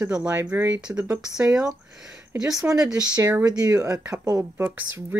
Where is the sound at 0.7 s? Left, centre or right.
Centre.